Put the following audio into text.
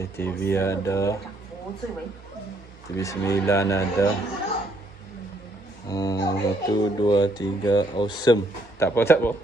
TV ada. TV 9 ada. 1, 2, 3, awesome. Tak apa, tak apa.